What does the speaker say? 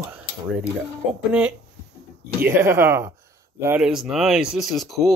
Ready to open it. Yeah, that is nice. This is cool.